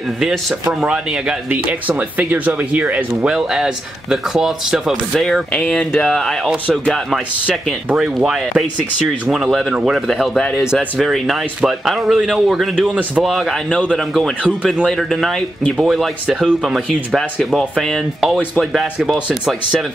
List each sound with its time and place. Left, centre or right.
1.5 s speech: centre
3.3 s speech: centre
5.5 s speech: centre
7.4 s speech: centre
9.5 s speech: centre